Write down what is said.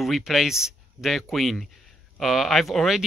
Replace the queen. I've already